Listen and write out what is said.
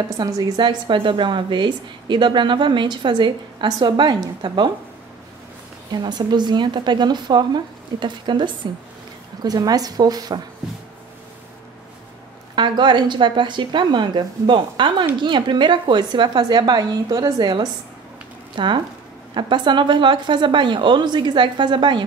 Passar no zigue-zague, você pode dobrar uma vez e dobrar novamente e fazer a sua bainha, tá bom? E a nossa blusinha tá pegando forma e tá ficando assim. A coisa mais fofa. Agora, a gente vai partir pra manga. Bom, a manguinha, a primeira coisa, você vai fazer a bainha em todas elas, tá? Vai passar no overlock, faz a bainha, ou no zigue-zague faz a bainha.